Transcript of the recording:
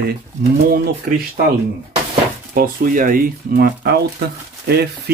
Monocristalino. Possui aí uma alta